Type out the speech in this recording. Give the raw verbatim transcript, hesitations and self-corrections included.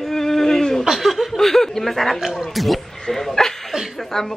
Di masarap. Sasama.